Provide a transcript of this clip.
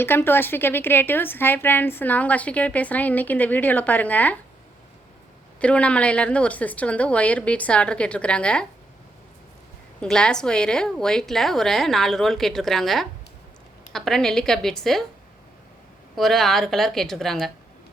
Welcome to Ashvi KB Creatives. Hi friends, நான் உங்கள் Asvi KV பேசுகிறேன். இன்றைக்கி இந்த வீடியோவில் பாருங்கள், திருவண்ணாமலையிலேருந்து ஒரு சிஸ்டர் வந்து wire beads order கேட்டிருக்கிறாங்க. கிளாஸ் ஒயரு ஒயிட்டில் ஒரு 4 ரோல் கேட்டிருக்கிறாங்க. அப்புறம் நெல்லிக்காய் பீட்ஸு ஒரு 6 கலர் கேட்டிருக்கிறாங்க.